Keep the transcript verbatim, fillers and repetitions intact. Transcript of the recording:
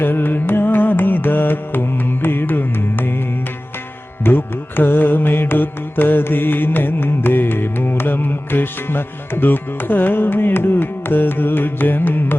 ഞാനിതാ കുമ്പിടുന്നേ. ദുഃഖമെടുത്തതിനെന്തേ മൂലം കൃഷ്ണ, ദുഃഖമെടുത്തതു ജന്മ.